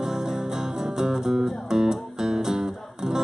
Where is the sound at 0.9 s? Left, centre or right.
Centre.